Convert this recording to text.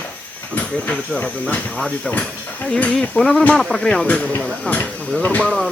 ഏറ്റെടുത്ത് നടത്തുന്ന ആദ്യത്തെ വള്ളം. ഈ പുനർനിർമ്മാണ പ്രക്രിയയാണോ? പുനർനിർമ്മാണമാണ്.